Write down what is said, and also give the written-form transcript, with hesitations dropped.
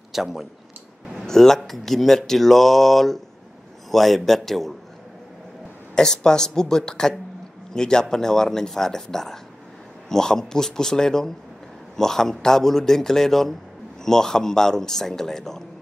Càmmoñ. Lakk gi metti lool waaye bettewul. Espace bu bët xaj ñu jàpp ne war nañ faa def dara. Moo xam puus-puus lay doon, moo xam taabalu dénk lay doon, moo xam mbaarum seng lay doon.